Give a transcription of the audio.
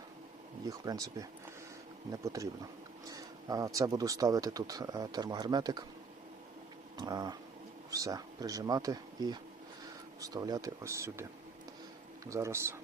Їх, в принципі, не потрібно. Це буду ставити тут термогерметик. Все, прижимати і вставляти ось сюди. Зараз.